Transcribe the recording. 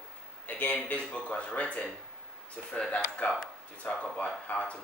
Again, this book was written to fill that gap, to talk about how to